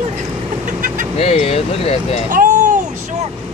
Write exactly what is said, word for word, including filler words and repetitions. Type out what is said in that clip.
There he is. Look at that thing. Oh, shark.